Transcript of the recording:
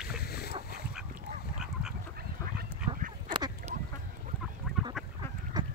(no speech)